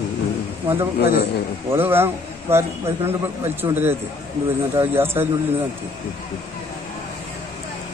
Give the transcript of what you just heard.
മോന്റെ ഭാര്യ ഓള് വലിക്കൊണ്ട് വലിച്ചുകൊണ്ടിരുന്നത് വരുന്നിട്ട് ആ ഗ്യാസ് അതിനുള്ളിൽ നടത്തി.